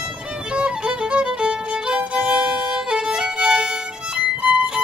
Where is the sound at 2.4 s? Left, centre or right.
Centre.